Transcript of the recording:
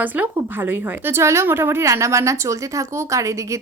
বাজলেও খুব ভালোই হয়। তো চলো মোটামুটি রান্না বান্না চলতে থাকুক, আর এদিকে।